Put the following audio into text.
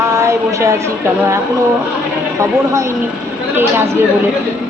বসে আছি, কেন এখনও খবর হয়নি ট্রেন আসবে বলে।